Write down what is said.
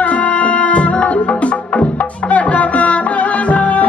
(no speech)